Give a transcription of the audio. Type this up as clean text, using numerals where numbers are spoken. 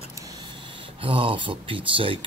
Oh, for Pete's sake.